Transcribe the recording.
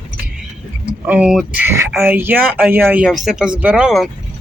От. А я все позбирала.